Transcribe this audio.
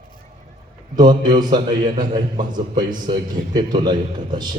2 दिवसानं येणार आहे माझं पैसे, घेते तुला एखादा.